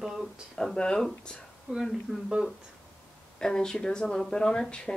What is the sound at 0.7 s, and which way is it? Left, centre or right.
Speech, centre.